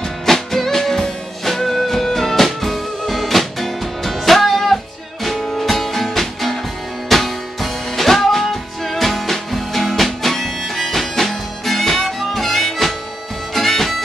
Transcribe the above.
It's true. 'Cause I have to. I want to. And I want to.